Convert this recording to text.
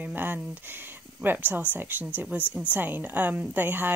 and reptile sections. It was insane. They had